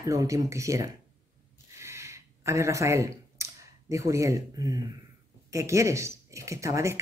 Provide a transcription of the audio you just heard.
Lo último que hicieran. A ver, Rafael, dijo Uriel, ¿qué quieres? Es que estaba